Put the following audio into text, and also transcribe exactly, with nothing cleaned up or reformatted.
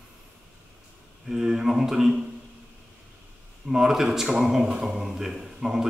えーまあ、本当に、まあ、ある程度近場のホームだと思うんで、まあ、本当に。